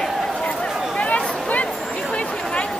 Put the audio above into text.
原来10块1块钱买。